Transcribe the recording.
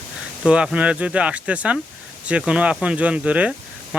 তো আপনারা যদি আসতে চান, যে কোনো আপনজন ধরে।